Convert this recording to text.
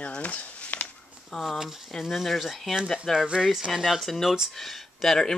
And then there's there are various handouts and notes that are